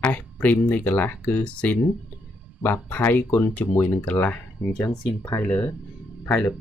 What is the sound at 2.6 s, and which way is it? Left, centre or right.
Speech, left.